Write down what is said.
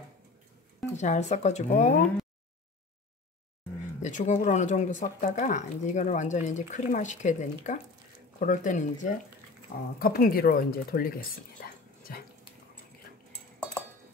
잘 섞어주고 이제 주걱으로 어느 정도 섞다가 이제 이거를 완전히 이제 크림화 시켜야 되니까 그럴 때는 이제 거품기로 이제 돌리겠습니다. 자.